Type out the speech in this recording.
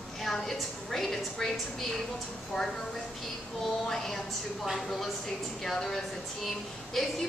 And it's great. It's great to be able to partner with people and to buy real estate together as a team. If you